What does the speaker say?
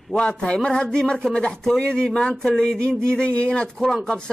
Waa tahay, mar haddii marka madaxtooyadii maanta laydiin diiday iyo inaad kulan qabsa.